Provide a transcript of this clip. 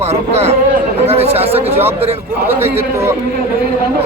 ರೊಕ್ಕ. ಹಂಗಾರೆ ಶಾಸಕ ಜವಾಬ್ದಾರಿಯನ್ನು ಕೊಡ್ಬೇಕಾಗಿತ್ತು.